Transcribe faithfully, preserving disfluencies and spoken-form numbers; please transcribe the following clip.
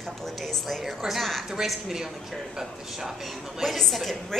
Couple of days later or Of course, not. the race committee only cared about the shopping and the Wait a ladies, but second.